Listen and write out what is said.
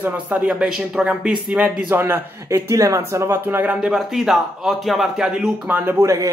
Sono stati, vabbè, i centrocampisti Maddison e Tielemans hanno fatto una grande partita, ottima partita di Lookman pure, che